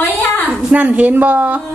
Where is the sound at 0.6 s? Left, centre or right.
Centre.